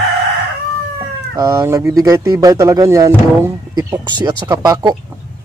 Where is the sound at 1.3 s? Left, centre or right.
Centre.